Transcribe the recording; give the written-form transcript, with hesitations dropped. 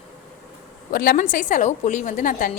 ஒரு lemon size அளவு புளி வந்து நான் தண்ணி.